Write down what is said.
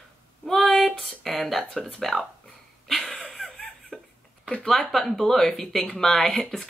What? And that's what it's about. Click the like button below if you think my description